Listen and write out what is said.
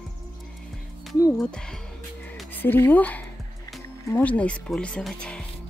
Ну вот, сырье можно использовать.